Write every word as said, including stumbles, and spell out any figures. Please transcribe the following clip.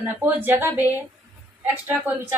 पहुंच जाएगा बे, एक्स्ट्रा कोई भी।